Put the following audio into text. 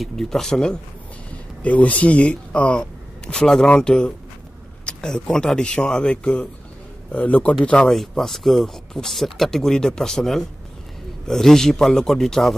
Du personnel et aussi en flagrante contradiction avec le Code du travail, parce que pour cette catégorie de personnel régie par le Code du travail.